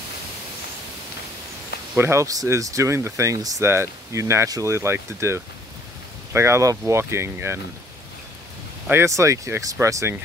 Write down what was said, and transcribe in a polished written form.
What helps is doing the things that you naturally like to do. Like, I love walking and I guess like expressing